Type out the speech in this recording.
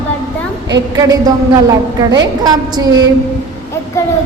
అబద్ధం. ఎక్కడి దొంగలక్కడే గప్చిప్. ఎక్కడ.